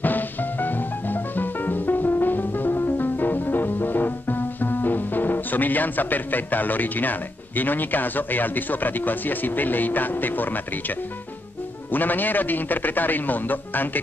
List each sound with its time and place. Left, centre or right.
0.0 s music: left
11.9 s a man's voice: left